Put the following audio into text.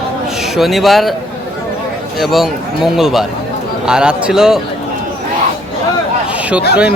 শনিবার এবং মঙ্গলবার, আর আজ ছিল 17ই।